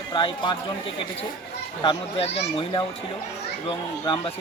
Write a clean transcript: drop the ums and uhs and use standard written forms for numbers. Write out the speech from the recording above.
প্রায় 5 জনকে কেটেছে, তার মধ্যে একজন মহিলাও ছিল এবং গ্রামবাসী।